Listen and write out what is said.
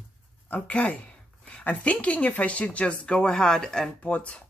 Okay. I'm thinking if I should just go ahead and put